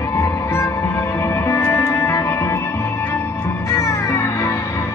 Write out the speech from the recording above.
(no speech)